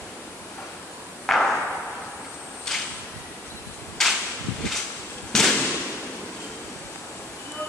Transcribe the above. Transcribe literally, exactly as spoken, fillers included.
(no speech)